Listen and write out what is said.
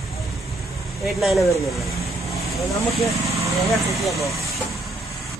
8 9 വരുന്നുണ്ട്. അപ്പോൾ നമുക്ക് എങ്ങനെ സെറ്റ് ചെയ്യാൻ നോക്കാം.